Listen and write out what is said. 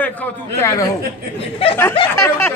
Come through Tally Ho.